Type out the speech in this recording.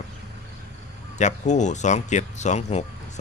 จับคู่ 27 26